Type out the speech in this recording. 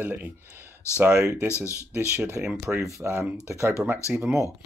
So this should improve the Cobramax even more.